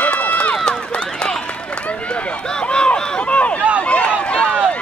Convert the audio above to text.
Come on, come on! Go, go, go!